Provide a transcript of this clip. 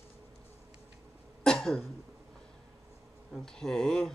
Okay.